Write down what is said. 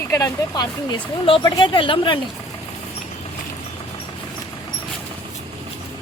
ఇక్కడ అంటే పార్కింగ్ చేసుకున్నాం. లోపలికి అయితే వెళ్దాం రండి.